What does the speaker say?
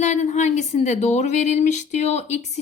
Hangisinde doğru verilmiş diyor. X.